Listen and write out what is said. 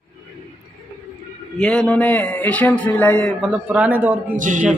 ये इन्होंने Asian civilisation मतलब पुराने दौर की।